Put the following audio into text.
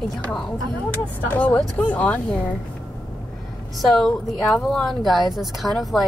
Yeah, okay. Everyone has stop Well, what's going on here? So the Avalon, guys, is kind of like.